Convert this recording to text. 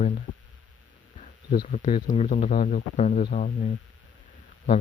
جاندا۔ سو اس کر کے سنگھنی دھند دا جو پین دے سار نیں۔